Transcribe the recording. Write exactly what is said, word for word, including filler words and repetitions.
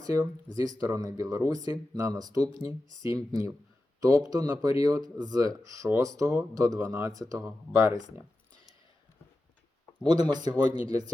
Зі сторони Білорусі на наступні сім днів, тобто на період з шостого до дванадцятого березня. Будемо сьогодні для цього.